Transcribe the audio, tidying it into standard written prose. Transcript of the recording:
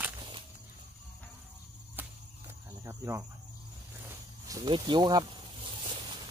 อันนี้ครับพี่น้อง บักอึจิ๋วครับ